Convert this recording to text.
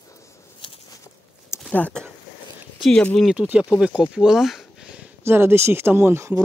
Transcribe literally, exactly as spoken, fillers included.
Так, ті яблуні тут я повикопувала. Зараз десь їх там вон в